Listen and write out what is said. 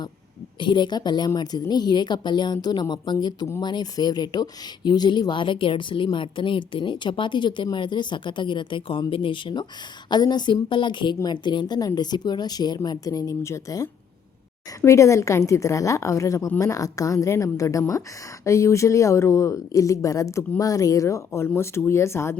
ಹೀರೆಕಾಯಿ ಪಲ್ಯ ಮಾಡ್ತಿದ್ದೀನಿ. ಹೀರೆಕಾಯಿ ಪಲ್ಯ ಅಂತೂ ನಮ್ಮ ಅಪ್ಪಂಗೆ ತುಂಬಾ ಫೇವ್ರೇಟು. ಯೂಶಲಿ ವಾರಕ್ಕೆ 2 ಸಲ ಮಾಡ್ತಾನೆ ಇರ್ತೀನಿ. ಚಪಾತಿ ಜೊತೆ ಮಾಡಿದ್ರೆ ಸಖತ್ತಾಗಿರುತ್ತೆ ಕಾಂಬಿನೇಷನು. ಅದನ್ನು ಸಿಂಪಲ್ಲಾಗಿ ಹೇಗೆ ಮಾಡ್ತೀನಿ ಅಂತ ನಾನು ರೆಸಿಪಿ ಕೂಡ ಶೇರ್ ಮಾಡ್ತೀನಿ ನಿಮ್ಮ ಜೊತೆ. ವಿಡಿಯೋದಲ್ಲಿ ಕಾಣ್ತಿದ್ದಾರಲ್ಲ, ಅವರ ನಮ್ಮಮ್ಮನ ಅಕ್ಕ, ಅಂದರೆ ನಮ್ಮ ದೊಡ್ಡಮ್ಮ. ಯೂಶಲಿ ಅವರು ಇಲ್ಲಿಗೆ ಬರೋದು ತುಂಬ rare, almost 2 years ಆದ.